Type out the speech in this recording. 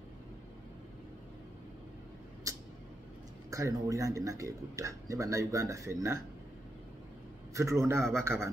Kale n'owulira ng'ennaku ekutta. Ne Bannayuganda ffenna ffe tulonda ababaka bano.